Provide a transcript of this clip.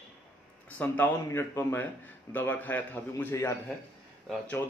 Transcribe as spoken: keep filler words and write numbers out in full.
संतावन मिनट पर मैं दवा खाया था, अभी मुझे याद है। चौदह।